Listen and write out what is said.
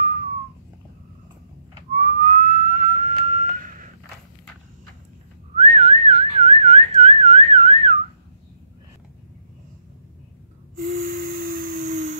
(no speech)